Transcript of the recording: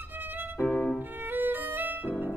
(no speech)